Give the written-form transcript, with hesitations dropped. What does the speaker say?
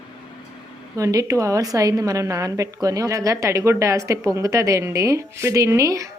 ఇదిగోండి 2 అవర్స్ అయింది మనం నానబెట్టుకొని. ఇలాగా తడిగుడ్డ వేస్తే పొంగుతుందండి. ఇప్పుడు దీన్ని